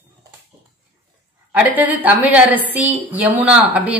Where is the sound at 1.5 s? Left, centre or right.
Centre.